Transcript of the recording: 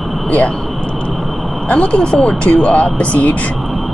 Yeah. I'm looking forward to Besiege.